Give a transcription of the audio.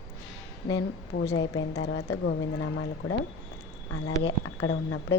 నేను పూజ అయిపోయిన తర్వాత గోవిందనామాలు కూడా అలాగే అక్కడ ఉన్నప్పుడే.